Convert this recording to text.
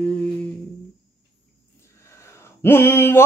முன்.